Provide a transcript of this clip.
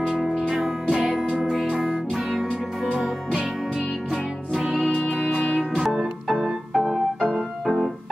And count every beautiful thing we can see.